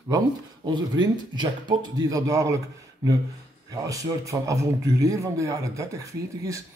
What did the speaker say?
Want onze vriend Jackpot, die dat eigenlijk een soort van avonturier van de jaren 30, 40 is,